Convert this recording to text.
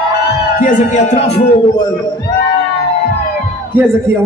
Ki az, aki a trafóból? Ki az, aki a